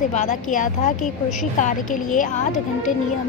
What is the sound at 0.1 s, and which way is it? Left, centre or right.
Speech, left.